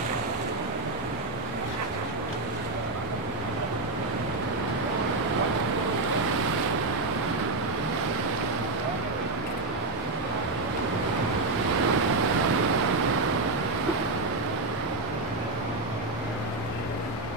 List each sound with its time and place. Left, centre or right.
11.7 s waves: right